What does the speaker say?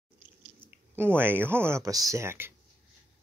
Wait, hold up a sec.